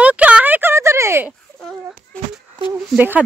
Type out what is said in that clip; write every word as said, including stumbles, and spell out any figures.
क्या है करो रे? देखा।